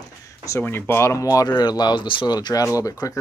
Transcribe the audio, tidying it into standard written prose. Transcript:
So when you bottom water, it allows the soil to dry out a little bit quicker.